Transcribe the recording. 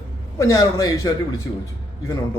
അപ്പോൾ ഞാൻ ഉടനെ ഏഷ്യാനെറ്റ് വിളിച്ചു ചോദിച്ചു, ഇവനുണ്ടോ?